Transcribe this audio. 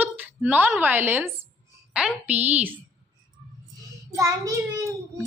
Non-violence and peace. Gandhi will.